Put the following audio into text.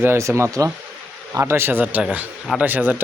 দেওয়া হয়েছে মাত্র 28,000 টাকা, 28,000।